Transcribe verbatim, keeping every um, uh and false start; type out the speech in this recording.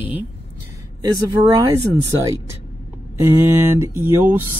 Is a Verizon site, and you'll